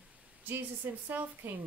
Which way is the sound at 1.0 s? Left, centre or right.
Right.